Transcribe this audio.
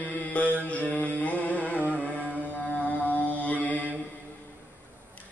مجنون.